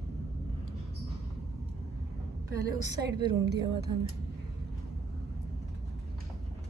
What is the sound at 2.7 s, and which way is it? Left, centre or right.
Speech, right.